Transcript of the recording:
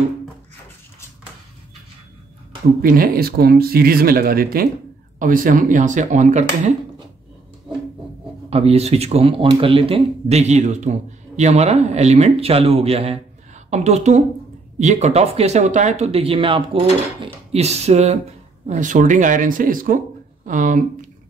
2 pin है इसको हम सीरीज में लगा देते हैं। अब इसे हम यहाँ से ऑन करते हैं। अब ये स्विच को हम ऑन कर लेते हैं। देखिए दोस्तों, ये हमारा एलिमेंट चालू हो गया है। अब दोस्तों ये कट ऑफ कैसे होता है, तो देखिए मैं आपको इस सोल्डरिंग आयरन से इसको